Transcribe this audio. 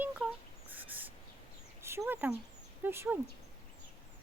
Що там? Люсюнь?